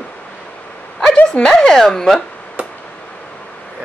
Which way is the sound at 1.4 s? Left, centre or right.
Centre.